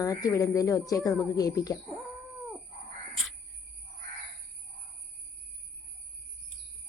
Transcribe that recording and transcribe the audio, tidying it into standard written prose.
മാറ്റി വിടുന്നതിലും ഒച്ചയൊക്കെ നമുക്ക് കേൾപ്പിക്കാം.